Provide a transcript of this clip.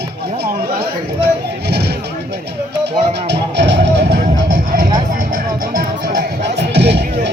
ஏன் அவனுக்கு காசு போடலாம்.